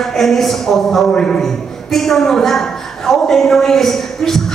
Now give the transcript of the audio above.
and His authority. They don't know that. All they know is there's a